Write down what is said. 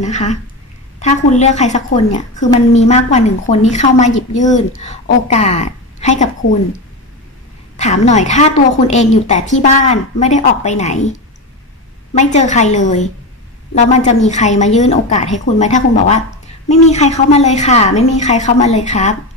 นะคะ ถ้าคุณเลือกใครสักคนเนี่ย คือมันมีมากกว่าหนึ่งคนที่เข้ามาหยิบยื่นโอกาสให้กับคุณ ถามหน่อยถ้าตัวคุณเองอยู่แต่ที่บ้านไม่ได้ออกไปไหน ไม่เจอใครเลย แล้วมันจะมีใครมายื่นโอกาสให้คุณไหมถ้าคุณบอกว่า ไม่มีใครเข้ามาเลยค่ะ ไม่มีใครเข้ามาเลยครับ